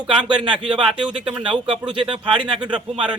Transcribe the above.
કામ કરી નાખ્યું છે. હવે આ તો એવું છે કે તમે નવું કપડું છે, તમે ફાડી નાખ્યું, રફું મારો.